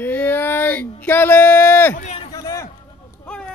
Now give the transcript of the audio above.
Kalle! Kom igen nu, Kalle!